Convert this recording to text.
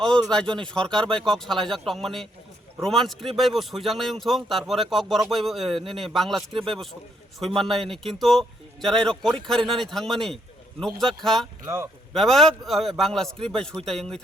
O rajyoni sorkar bai kok salaijak tongmani Roman script bai bo suijaknai wngthung, tarpore Kokborok bai bo, nini Bangla script bai bo suimannai hini, kintu cherai rok porikha rinani thangmani nukjakha bebak Bangla script bai suitai wngwi.